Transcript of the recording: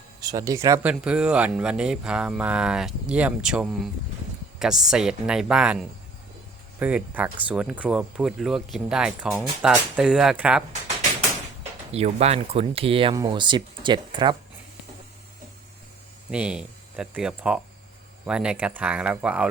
สวัสดีครับเพื่อนๆ วันนี้พามาเยี่ยมชม เกษตรในบ้าน พืชผักสวนครัวพืชลวกกินได้ของตาเตือครับ อยู่บ้านขุนเทียมหมู่ 17 ครับ นี่ตาเตือเพาะ ไว้ในกระถางแล้วก็เอา